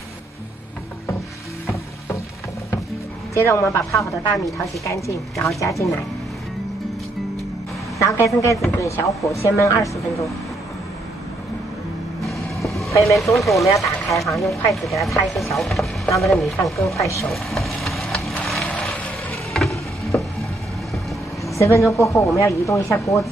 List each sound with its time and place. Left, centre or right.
3.3 s speech: left
8.0 s speech: left
12.5 s vehicle: left
13.0 s speech: centre
13.7 s speech: left
14.0 s speech: centre
16.9 s speech: left
17.3 s vehicle: centre
18.4 s a sound: centre
21.5 s speech: left